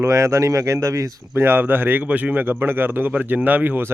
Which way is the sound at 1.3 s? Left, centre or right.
Right.